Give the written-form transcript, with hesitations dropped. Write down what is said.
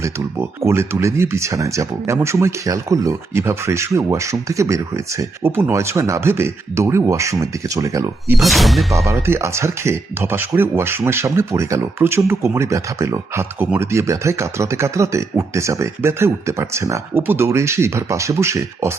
তুলবো, কোলে তুলে নিয়ে বিছানায় যাব। এমন সময় খেয়াল করলো ইভা ফ্রেশ হয়ে ওয়াশরুম থেকে বের হয়েছে। অপু নয় ছয় না ভেবে দৌড়ে ওয়াশরুমের দিকে চলে গেল। ইভার সামনে পা বাড়াতে আছাড় খেয়ে ধপাস করে ওয়াশরুমের সামনে পড়ে গেল। প্রচন্ড কোমরে ব্যথা পেল। হাত কোমরে দিয়ে ব্যথায় কাতরাতে কাতরাতে উঠতে যাবে, ব্যথায় উঠতে পারছে না। অপু দৌড়ে এসে ইভার পাশে বসে।